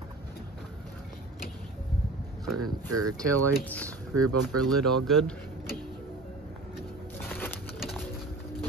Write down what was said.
Front or tail lights, rear bumper lid, all good.